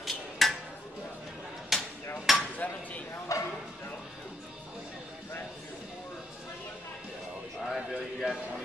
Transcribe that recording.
17. All right, Bill, you got 20.